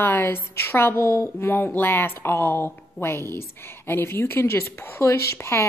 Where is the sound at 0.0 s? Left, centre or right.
Left.